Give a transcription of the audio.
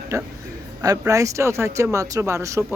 আর প্রাইসটাও থাকছে মাত্র 1200।